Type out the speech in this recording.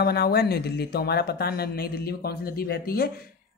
बना हुआ है? न्यू दिल्ली। तो हमारा पता है नई दिल्ली में कौन सी नदी बहती है?